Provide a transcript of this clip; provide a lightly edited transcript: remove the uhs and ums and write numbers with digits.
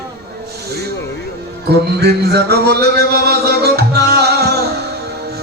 কোন দিন যেন বলবে বাবা জগন্নাথ।